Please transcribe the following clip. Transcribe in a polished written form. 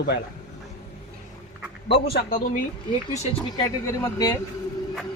रुपयाला. बघू शकता तुम्ही, 21 HP कॅटेगरीमध्ये.